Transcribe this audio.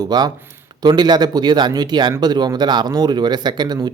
രൂപ. തൊണ്ടില്ലാതെ പുതിയത് 550 രൂപ മുതൽ 600 രൂപ വരെ. സെക്കൻഡ്.